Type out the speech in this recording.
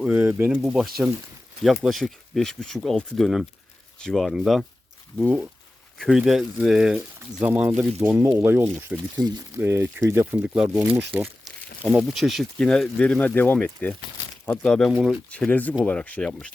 Benim bu bahçem yaklaşık 5,5-6 dönüm civarında. Bu köyde zamanında bir donma olayı olmuştu. Bütün köyde fındıklar donmuştu. Ama bu çeşit yine verime devam etti. Hatta ben bunu çerezlik olarak şey yapmıştım.